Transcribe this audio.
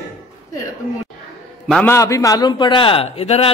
मामा अभी मालूम पड़ा, इधर आ।